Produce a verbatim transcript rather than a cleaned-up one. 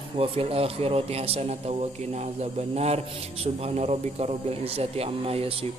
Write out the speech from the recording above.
Wa fil akhirati hasanatan wa qina azabannar. Subhana rabbika rabbil izzati amma yasifun.